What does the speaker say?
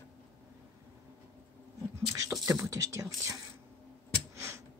Что ты будешь делать?